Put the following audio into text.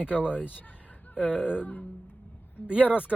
Николаевич, я расскажу.